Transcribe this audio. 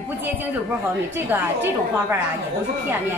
不结晶就不是好米，这种方法啊，也都是片面。